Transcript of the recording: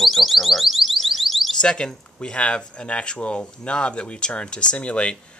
Filter alert. Second, we have an actual knob that we turn to simulate